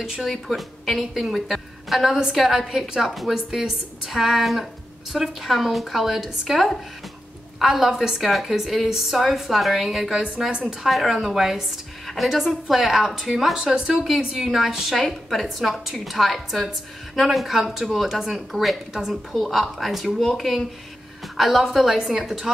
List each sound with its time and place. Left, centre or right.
0.2 s a woman's voice: centre
7.9 s a woman's voice: centre
8.2 s a woman's voice: centre
8.8 s a woman's voice: centre
15.0 s a woman's voice: centre